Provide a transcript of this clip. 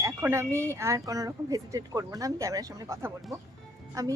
এখন আমি আর কোনো রকম হেজিটেট করবো না, আমি ক্যামেরার সামনে কথা বলবো। আমি।